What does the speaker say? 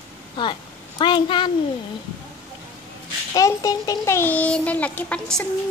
Rồi, hoàn thành. Tên tên tên tên, đây là cái bánh sinh.